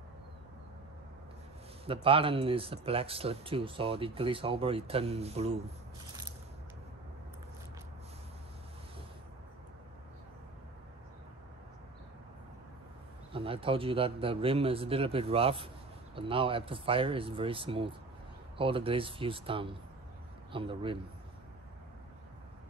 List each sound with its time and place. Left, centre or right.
1.9 s speech: centre
13.3 s speech: centre